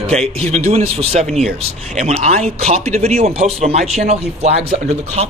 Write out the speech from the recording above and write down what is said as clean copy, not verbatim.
Okay, he's been doing this for 7 years. And when I copy the video and post it on my channel, he flags it under the copyright.